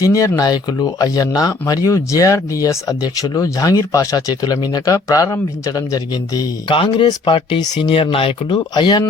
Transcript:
Senior నాయకులు అయ్యన్న మరియు జేఆర్డీఎస్ అధ్యక్షులు జహాంగీర్ పాషా చేతుల మీదుగా ప్రారంభించడం జరిగింది. కాంగ్రెస్ పార్టీ సీనియర్ నాయకులు అయ్యన్న.